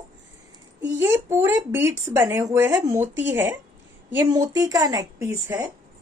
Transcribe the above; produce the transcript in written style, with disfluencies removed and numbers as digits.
ये पूरे बीड्स बने हुए हैं, मोती है, ये मोती का नेक पीस है।